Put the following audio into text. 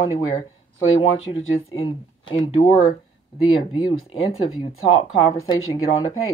Anywhere. So they want you to just endure the abuse, interview, talk, conversation, get on the page.